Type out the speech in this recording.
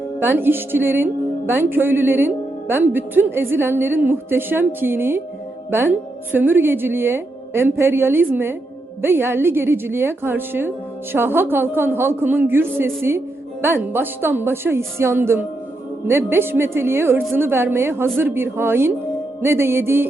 Ben işçilerin, ben köylülerin, ben bütün ezilenlerin muhteşem kini, ben sömürgeciliğe, emperyalizme ve yerli gericiliğe karşı şaha kalkan halkımın gür sesi, ben baştan başa isyandım. Ne beş meteliğe ırzını vermeye hazır bir hain, ne de yediği